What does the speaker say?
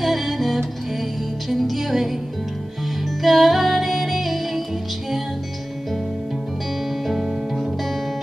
And a page and you a gun in each hand.